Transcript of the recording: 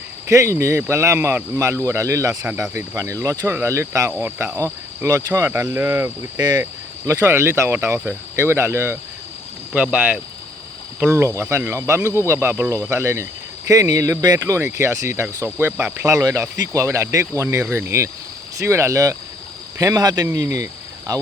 ခဲအံၤန့ၣ် ပှၤလၢအမၤလိာ်အီၤတၢ်လၢလၢ်စၢ်တၢ်သ့ၣ်တဖၣ်န့ၣ် လီၤဆီဒၣ်တၢ်လၢတၢ်အီၣ်တၢ်အီ, လီၤဆီဒၣ်တၢ်လၢပကတဲ လီၤဆီဒၣ်တၢ်လၢတၢ်အီၣ်တၢ်အီသၢ တဲဝဲဒၣ်လၢ ပှၤဘၣ်ပလီၢ်ပှၤသးန့ၣ်လီၤ. ဘၣ်မနုၤအဃိပှၤဘၣ်ပလီၢ်ပှၤသးလဲၣ်န့ၣ် ခဲအံၤန့ၣ် လၢဘဲကျိန့ၣ် KIC တၢ်ကစီၣ်ကွဲးပာ်ဖျါလီၤဝဲဒၣ် သံကွၢ်ဝဲဒၣ်ဒဲကဝီၤနဲၣ်ရွဲၣ်န့ၣ် စံးဝဲဒၣ်လၢ ဖဲမဟါတနံၤန့ၣ် အဝ